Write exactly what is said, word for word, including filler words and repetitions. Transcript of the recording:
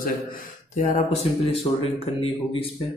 तो यार आपको सिंपली सोल्डरिंग करनी होगी इस पर।